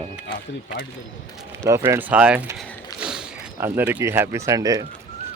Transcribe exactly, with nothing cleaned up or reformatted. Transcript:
Hello friends, hi అందరికీ, happy Sunday.